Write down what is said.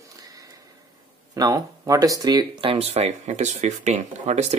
Now what is 3 times 5? It is 15. What is 3